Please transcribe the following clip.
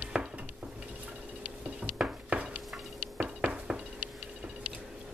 (no speech)